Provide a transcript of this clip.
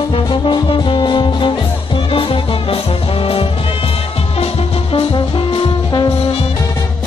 (no speech)